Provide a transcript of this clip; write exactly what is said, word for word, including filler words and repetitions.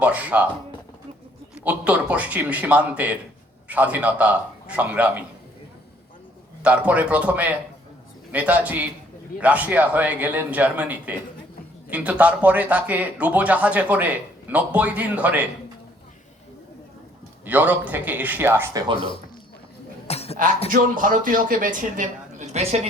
বর্ষা, উত্তর পশ্চিম সীমান্তের স্বাধীনতা সংগ্রামী। তারপরে প্রথমে নেতাজি রাশিয়া হয়ে গেলেন জার্মানিতে, কিন্তু তারপরে তাকে ডুবোজাহাজে করে নব্বই দিন ধরে ইউরোপ থেকে এশিয়া আসতে হলো। একজন ভারতীয়কে বেছে বেছে।